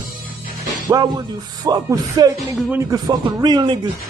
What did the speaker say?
Why would you fuck with fake niggas when you could fuck with real niggas?